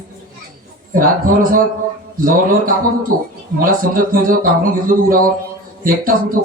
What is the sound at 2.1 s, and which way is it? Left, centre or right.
Speech, right.